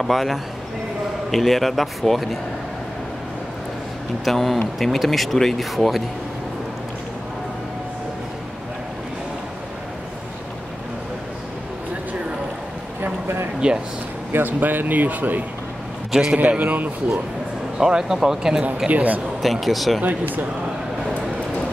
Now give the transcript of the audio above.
Trabalha, ele era da Ford. Então tem muita mistura aí de Ford. Is that your camera bag? Yes. Got some bad news for you. Just the bag. Have it on the floor. All right, no problem. Yes. Yeah. Thank you, sir. Thank you, sir.